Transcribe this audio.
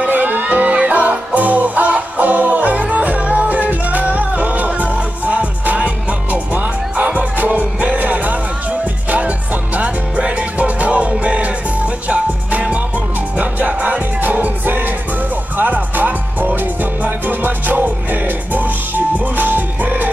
Anymore. Oh, oh, oh, oh. I know how to love. 더 이상은 I ain't got no mind. I'm a grown man. 사랑할 준비가 됐어 난. Ready for romance. 왜 자꾸 내 맘을 남자 아닌 동생으로 바라봐. 어리던 말 그만 좀 해. 무시 무시해.